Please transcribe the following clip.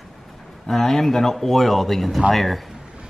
And I am going to oil the entire